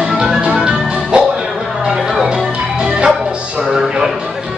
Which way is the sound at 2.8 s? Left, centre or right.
Right.